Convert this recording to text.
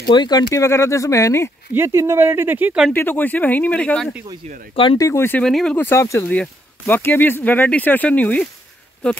कोई कंटी वगैरह तो इसमें है नहीं। ये तीनों वैरायटी देखिए, कंटी तो कोई सी में है ही नहीं मेरे ख्याल से। कंटी कोई सी वैरायटी। कंटी कोई सी में नहीं, बिल्कुल साफ चल रही है। बाकी अभी इस वैरायटी सेशन नहीं हुई तो।